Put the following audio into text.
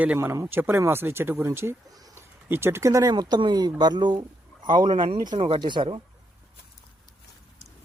మనము చెప్పలేము అసలు ఈ చెట్టు గురించి. ఈ చెట్టు కిందనే మొత్తం ఈ బర్రెలు ఆవులను అన్నిట్లను కట్టేశారు.